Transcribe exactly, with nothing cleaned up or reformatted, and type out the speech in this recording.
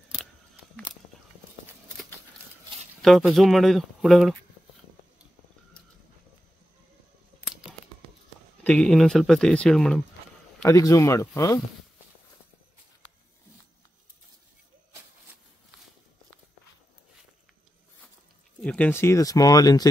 ತಗೋಪ್ಪ, zoom ಮಾಡು. ಇದು ಹುಳಗಳು ತೆಗಿ, ಇನ್ನೊಂದು ಸ್ವಲ್ಪ ತೆಗಿ, ಸೀಳ್ ಮೇಡಮ್. ಅದಕ್ಕೆ ಝೂಮ್ ಮಾಡು. ಹಾಂ, you can see the small insect.